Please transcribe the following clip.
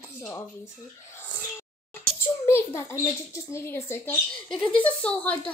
So obviously. Did you make that? I'm legit just making a circle because this is so hard to